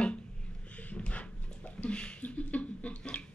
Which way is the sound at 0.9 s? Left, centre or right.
Left.